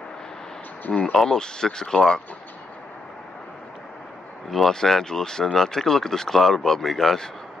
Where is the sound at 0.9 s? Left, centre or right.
Centre.